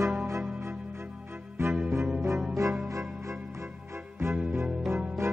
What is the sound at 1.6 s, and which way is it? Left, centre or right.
Music, right.